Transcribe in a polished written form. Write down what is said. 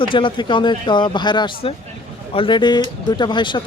জেলা থেকে অনেক ভাইরা আসছে। অলরেডি দুইটা ভাইয়ের সাথে।